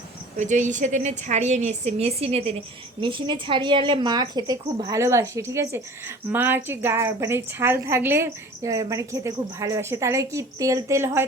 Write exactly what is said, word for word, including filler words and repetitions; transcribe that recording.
ওই যে ইসে টেনে ছাড়িয়ে নিয়ে এসছে, মেশিনে টেনে, মেশিনে ছাড়িয়ে আনলে মা খেতে খুব ভালোবাসে, ঠিক আছে? মা একটু গা মানে ছাল থাকলে মানে খেতে খুব ভালোবাসে, তাহলে কি তেল তেল হয়।